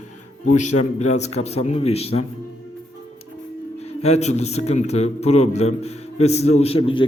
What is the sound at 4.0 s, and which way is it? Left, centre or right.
A man's voice, left.